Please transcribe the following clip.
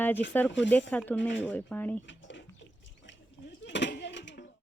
હજી સરખું દેખાતું નહીં હોય પાણી.